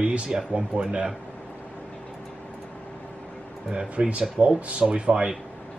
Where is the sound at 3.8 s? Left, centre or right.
Right.